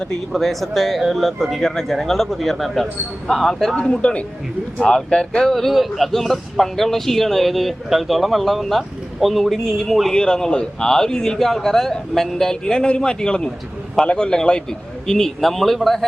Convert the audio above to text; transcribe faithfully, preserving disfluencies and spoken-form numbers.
എന്നിട്ട് ഈ പ്രദേശത്തെ ഉള്ള പ്രതികരണം, ജനങ്ങളുടെ പ്രതികരണം എന്താണ്? ആ, ആൾക്കാർക്ക് ബുദ്ധിമുട്ടാണ്. ആൾക്കാർക്ക് ഒരു അത് നമ്മുടെ പണ്ടുള്ള ശീലമാണ്, ഏത് കഴുത്തോളം വെള്ളം വന്നാൽ ഒന്നുകൂടി നീന്തി മുകളിൽ കയറാന്നുള്ളത്. ആ ഒരു രീതിയിലേക്ക് ആൾക്കാരെ മെന്റാലിറ്റിനെ തന്നെ അവർ മാറ്റി കളഞ്ഞു പല കൊല്ലങ്ങളായിട്ട്. ഇനി നമ്മളിവിടെ.